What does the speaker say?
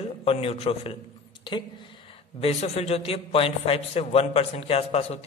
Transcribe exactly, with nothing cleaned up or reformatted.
और न्यूट्रोफिल। ठीक, बेसोफिल जो होती है पॉइंट फाइव से वन परसेंट के आसपास होती है।